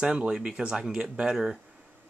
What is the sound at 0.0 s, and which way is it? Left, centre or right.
Speech, centre.